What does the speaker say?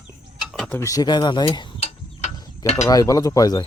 आता विषय काय झाला आहे की आता रायबाला झोपायचा आहे.